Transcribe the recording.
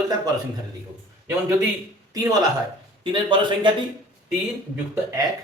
তার পরের সংখ্যাটি লিখব। যেমন যদি 3 বলা হয়, 3-এর পরের সংখ্যাটি 3 যুক্ত 1।